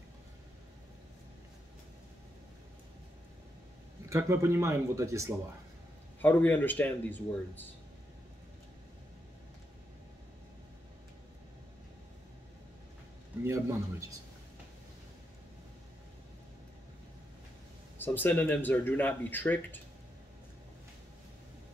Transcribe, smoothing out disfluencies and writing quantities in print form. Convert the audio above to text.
Как мы понимаем вот эти слова? How do we understand these words? Не обманывайтесь. Some synonyms are do not be tricked.